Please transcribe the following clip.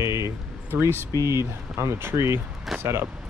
A 3-speed on the tree setup.